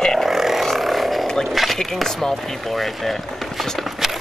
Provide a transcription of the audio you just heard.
Kick. Just, like kicking small people right there. Just.